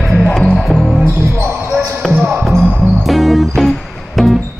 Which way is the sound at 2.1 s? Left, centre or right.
Right.